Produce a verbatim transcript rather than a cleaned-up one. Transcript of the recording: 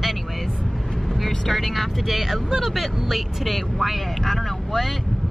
Anyways, we're starting off the day a little bit late today. Wyatt, I don't know what.